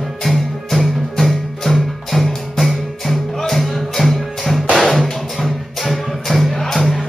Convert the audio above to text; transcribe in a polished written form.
(no speech)